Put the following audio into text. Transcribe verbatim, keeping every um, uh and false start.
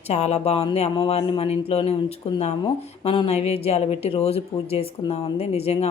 చాలా బాగుంది. అమ్మవారిని మన ఇంట్లోనే ఉంచుకుందాము, మనం నైవేద్యాలు పెట్టి రోజు పూజ చేసుకుందాం అంది. నిజంగా.